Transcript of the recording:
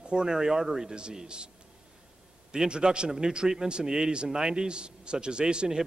Coronary artery disease. The introduction of new treatments in the 80s and 90s, such as ACE inhibitors,